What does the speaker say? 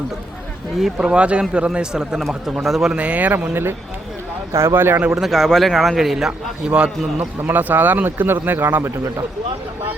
ഈ പ്രവാചകൻ പിറന്ന ഈ സ്ഥലത്തിന്റെ മഹത്വം കൊണ്ട്. അതുപോലെ നേരെ മുന്നിൽ കഅബാലയാണ്. ഇവിടുന്ന് കഅബാലയം കാണാൻ കഴിയില്ല. ഈ ഭാഗത്തു നിന്നും നമ്മളാ സാധാരണ നിൽക്കുന്നിടത്തേ കാണാൻ പറ്റും കേട്ടോ.